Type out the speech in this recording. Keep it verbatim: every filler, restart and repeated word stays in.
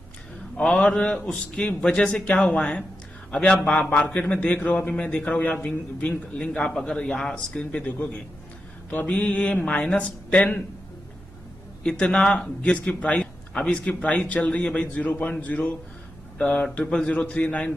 और उसकी वजह से क्या हुआ है, अभी आप मार्केट में देख रहे हो, अभी मैं देख रहा हूँ या विंग विंक लिंक आप अगर यहाँ स्क्रीन पे देखोगे तो अभी ये माइनस टेन इतना इसकी प्राइस, अभी इसकी प्राइस चल रही है भाई zero point zero triple zero three nine.